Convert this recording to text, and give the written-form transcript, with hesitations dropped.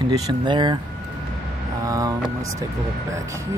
Condition there. Let's take a look back here.